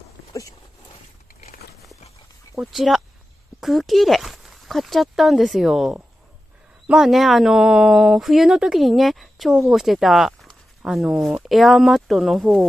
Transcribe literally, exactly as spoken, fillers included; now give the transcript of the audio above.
こちら、空気入れ買っちゃったんですよ。まあね、あのー、冬の時にね、重宝してた、あのー、エアーマットの方。